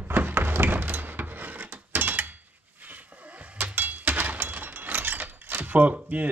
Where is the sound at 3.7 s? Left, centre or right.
Right.